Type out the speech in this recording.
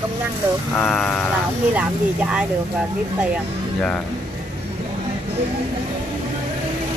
Công nhân được. À. Là không đi làm gì cho ai được là kiếm tiền. Dạ.